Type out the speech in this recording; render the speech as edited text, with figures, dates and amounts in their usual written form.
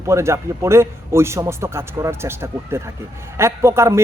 উপরে ঝাঁপিয়ে পড়ে ওই সমস্ত কাজ করার চেষ্টা করতে থাকে। এক প্রকার।